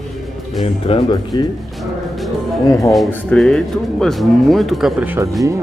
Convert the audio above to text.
Entrando aqui, um hall estreito, mas muito caprichadinho.